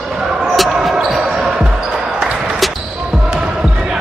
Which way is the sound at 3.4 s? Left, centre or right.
Centre.